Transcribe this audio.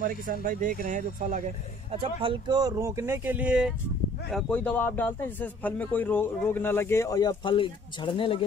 हमारे किसान भाई देख रहे हैं जो फल आ गए। अच्छा, फल को रोकने के लिए कोई दवा आप डालते हैं जिससे फल में कोई रोग न लगे और या फल झड़ने लगे?